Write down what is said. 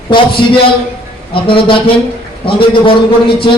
Top serial আপনারা দেখেন, তাদেরকে বরণ করে নিচ্ছেন।